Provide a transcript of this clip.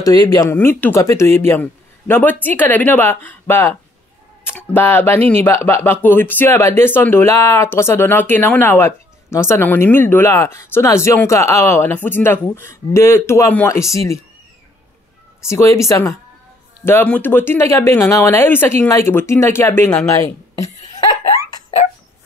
Toyebi yango, mituka mpe toyebi yango. Donc botika na bino banini, bacorruption ya ba 200 $, 300 $. Okende yango na wapi? Nasala nango ni 1000 $. So nazwi yango kaka awa, nafuti ndako 2 3 mois, esili. Sikoyo oyebisanga. Donc motu botindaki abenga ngai wana, ayebisaki ngai ke botindaki abenga ngai.